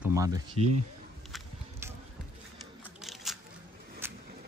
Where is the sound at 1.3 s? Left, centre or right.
Centre.